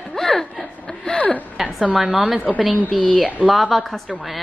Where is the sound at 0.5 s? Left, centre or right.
Centre.